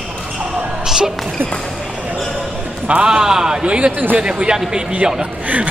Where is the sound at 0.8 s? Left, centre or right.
Centre.